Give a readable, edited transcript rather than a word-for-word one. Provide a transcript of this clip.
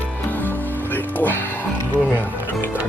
있고 누우면 이렇게.